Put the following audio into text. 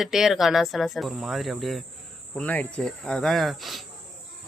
இருக்கான் நச நச. ஒரு மாதிரி அப்படியே புண்ணாயிடுச்சு. அதுதான்.